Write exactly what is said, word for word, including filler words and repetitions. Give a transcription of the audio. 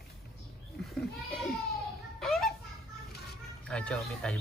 Ai cho bên tay.